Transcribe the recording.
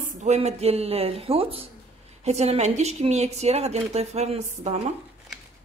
دويمات ديال الحوت، حيت أنا ما عنديش كمية كثيرة غادي نضيف غير نص ضامه.